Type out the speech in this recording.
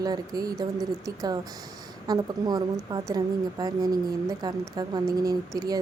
இருக்குது. இதை வந்து ரித்திகா அந்த பக்கமாக வரும்போது பார்த்துறாங்க. இங்கே பாருங்கள், நீங்கள் எந்த காரணத்துக்காக வந்தீங்கன்னு எனக்கு தெரியாது.